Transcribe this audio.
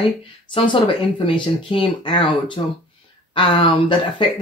Some sort of information came out that affect.